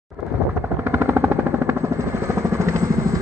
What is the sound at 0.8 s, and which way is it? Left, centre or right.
Vehicle, right.